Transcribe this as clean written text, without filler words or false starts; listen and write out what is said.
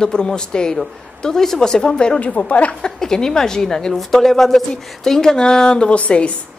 Para o mosteiro. Tudo isso vocês vão ver onde eu vou parar, que nem imaginam. Eu estou levando assim, estou enganando vocês.